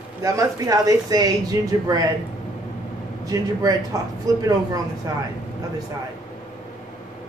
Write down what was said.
That must be how they say gingerbread. Gingerbread, flip it over on the side, other side.